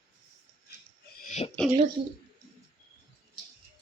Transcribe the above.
এগুলো কি?